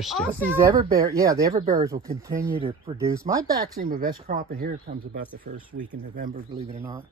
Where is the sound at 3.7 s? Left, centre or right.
Right.